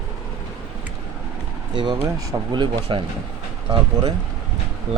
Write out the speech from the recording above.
এভাবে সবগুলি বসায় নেবেন। তারপরে।